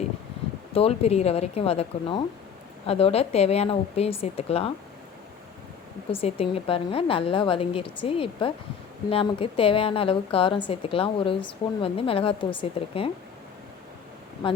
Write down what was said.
தோல் பிரிகிற வரைக்கும் வதக்கணும். அதோட தேவையான உப்பையும் சேர்த்துக்கலாம். உப்பு சேர்த்துங்க பாருங்கள், நல்லா வதங்கிருச்சு. இப்போ நமக்கு தேவையான அளவு காரம் சேர்த்துக்கலாம். ஒரு ஸ்பூன் வந்து மிளகாத்தூள் சேர்த்துருக்கேன்.